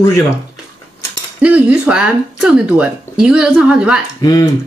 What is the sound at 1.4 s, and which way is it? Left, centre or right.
Speech, centre.